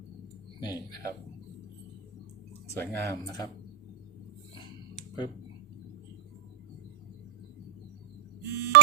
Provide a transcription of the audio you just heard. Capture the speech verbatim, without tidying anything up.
นี่นะครับ สวยงามนะครับ ปึ๊บ